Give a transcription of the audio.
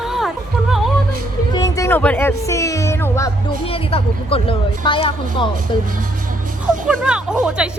ขอบคุณมากโอ้ thank you. จริงๆ หนูเป็น FC หนูแบบดูพี่ใน TikTok หนูกดเลยป้ายยาคนต่อตึม ขอบคุณมากโอ้โหใจ